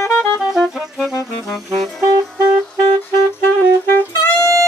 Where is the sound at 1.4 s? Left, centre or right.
Centre.